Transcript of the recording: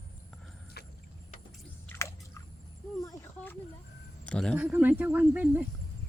นู่นมาอีกคอกหนึ่งแล้ว ต่อแล้ว กำลังจะวางเป็นเลย